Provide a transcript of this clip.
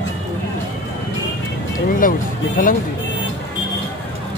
କେମିତି ଲାଗୁଛି? ମିଠା ଲାଗୁଛି?